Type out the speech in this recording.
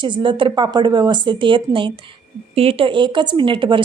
शिजलं तर पापड व्यवस्थित येत नाहीत. पीठ एकच मिनिटभर.